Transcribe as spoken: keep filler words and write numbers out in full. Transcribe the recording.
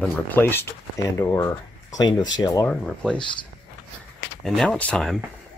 Been replaced and or cleaned with C L R and replaced. And now it's time.